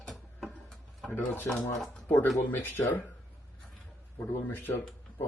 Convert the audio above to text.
এটা হচ্ছে আমার portable mixture. Portable mixture.